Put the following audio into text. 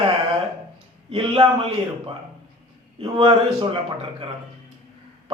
இல்லாமல் இருப்பார். இவ்வாறு சொல்லப்பட்டிருக்கிறது.